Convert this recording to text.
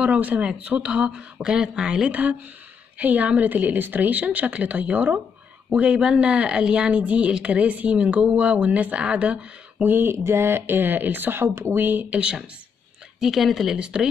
وسمعت صوتها وكانت مع عيلتها. هي عملت ال illustration شكل طيارة، وجايبه لنا قال يعني دي الكراسي من جوه والناس قاعدة، وده السحب والشمس. دي كانت ال illustration.